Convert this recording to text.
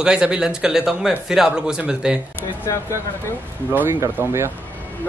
तो गाइस अभी लंच कर लेता हूँ मैं, फिर आप लोगों से मिलते हैं। तो इससे आप क्या करते हो? ब्लॉगिंग करता हूँ भैया।